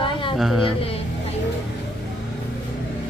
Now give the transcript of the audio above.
Vaya, que Dios le ayude.